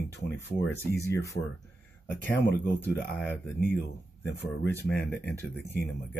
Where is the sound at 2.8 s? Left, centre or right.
Centre.